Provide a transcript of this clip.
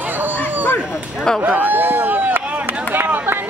Oh, God.